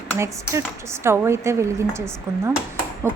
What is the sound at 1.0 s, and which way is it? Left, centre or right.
A woman's voice, centre.